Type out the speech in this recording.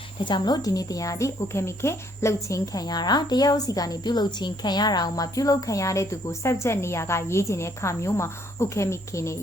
ဒါကြောင့်မလို့ဒီနေ့တရားသည် ukemi ke လုပ်ခြင်းခံရတာတယောက်စီကနေပြုလုပ်ခြင်းခံရတာအောင်မှပြုလုပ်ခံရတဲ့သူကို subject နေရာကရေးချင်တဲ့အခါမျိုးမှာ ukemi ke နဲ့။